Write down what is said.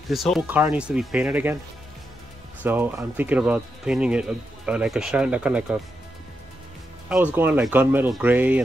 This whole car needs to be painted again. So I'm thinking about painting it like a shine, like a I was going like gunmetal gray.